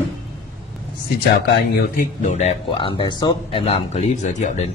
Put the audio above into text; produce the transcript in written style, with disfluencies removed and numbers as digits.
Xin chào các anh yêu thích đồ đẹp của Ambe Shop. Em làm clip giới thiệu đến.